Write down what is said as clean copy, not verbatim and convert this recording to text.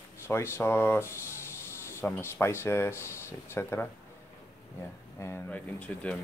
Soy sauce, some spices, etc. Yeah, and right into the